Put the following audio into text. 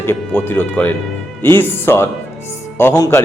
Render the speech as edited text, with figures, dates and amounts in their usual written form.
প্রতিরোধ করেন। ঈশ্বর অহংকারী।